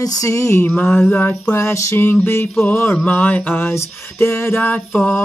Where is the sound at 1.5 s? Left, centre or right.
Left.